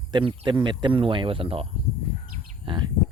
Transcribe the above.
เต็มเม็ดเต็มหน่วยว่าซั่นเถาะ